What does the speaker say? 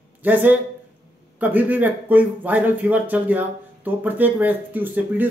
जैसे कभी भी कोई वायरल फीवर चल गया तो प्रत्येक व्यक्ति उससे पीड़ित।